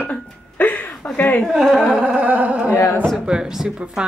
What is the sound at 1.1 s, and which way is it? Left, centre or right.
Speech, left.